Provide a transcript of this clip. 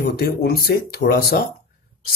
होते हैं उनसे थोड़ा सा।